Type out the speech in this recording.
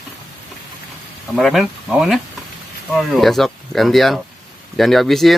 Kameramen mau nih? Ayo. Ya sok, gantian. Jangan dihabisin.